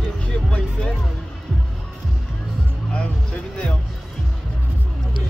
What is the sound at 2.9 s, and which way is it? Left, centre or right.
Speech, left.